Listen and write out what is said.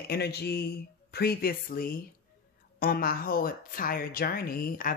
Energy previously on my whole entire journey.